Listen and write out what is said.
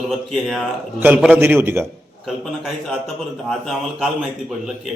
की ह्या कल्पना दिली होती का? कल्पना काहीच आतापर्यंत, आता आम्हाला काल माहिती पडलं की.